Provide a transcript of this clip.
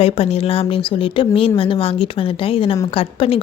பண்ணிடலாம் அப்படின்னு சொல்லிட்டு மீன் வந்து வாங்கிட்டு வந்துட்டேன். இதை நம்ம கட் பண்ணி.